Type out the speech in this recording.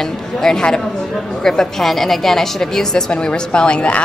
Learn how to grip a pen. And again, I should have used this when we were spelling the